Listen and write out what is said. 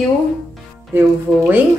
Eu vou